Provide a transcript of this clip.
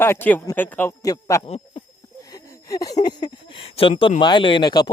เก็บนะครับ เก็บตังค์ ชนต้นไม้เลยนะครับ